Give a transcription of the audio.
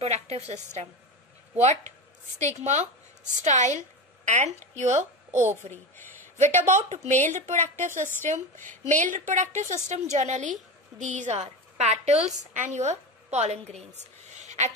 Reproductive system. What? Stigma, style and your ovary. What about male reproductive system? Male reproductive system, generally these are petals and your pollen grains.